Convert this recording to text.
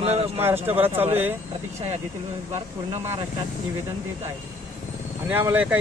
महाराष्ट्रभरात चालू आहे. प्रतीक्षा यादीतील उमेदवार पूर्ण महाराष्ट्रात निवेदन देत आहे. आणि आम्हाला एका.